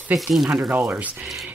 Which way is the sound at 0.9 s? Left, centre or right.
Right.